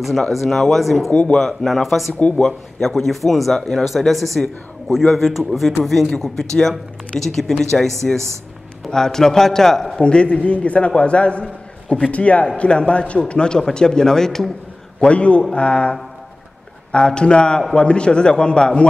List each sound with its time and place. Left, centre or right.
0.3 s speech: centre
1.1 s a man's voice: centre
1.4 s speech: centre
2.1 s a man's voice: left
2.4 s a man's voice: centre
15.0 s a man's voice: left